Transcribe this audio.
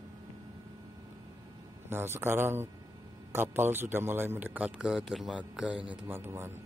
Nah, sekarang kapal sudah mulai mendekat ke dermaga ini teman-teman.